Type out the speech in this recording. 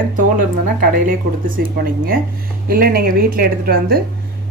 தோல் இருந்ததுன்னா கடையிலே கொடுத்து சீல் பண்ணிக்கோங்க. இல்லை நீங்கள் வீட்டில் எடுத்துகிட்டு வந்து